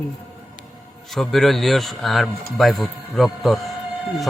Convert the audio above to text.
Shabbir অইলদে আঁর ভাইফুত রক্তর।